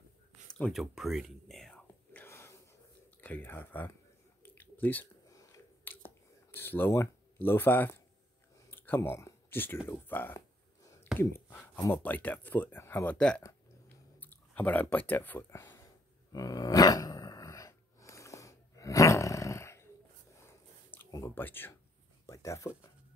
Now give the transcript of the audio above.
Oh, you're pretty now. Can I get a high five? Please? Just low one? Low five? Come on. Just a low five. Give me. I'm gonna bite that foot. How about that? How about I bite that foot? I'm gonna bite you. Bite that foot.